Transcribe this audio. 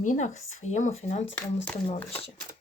Змінах в своєму фінансовому становищі.